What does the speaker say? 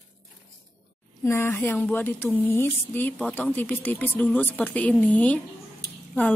Nah, yang buat ditumis dipotong tipis-tipis dulu seperti ini. Lalu